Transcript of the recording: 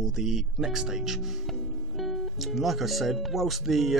the next stage. And like I said, whilst the